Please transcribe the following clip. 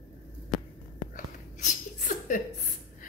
Jesus.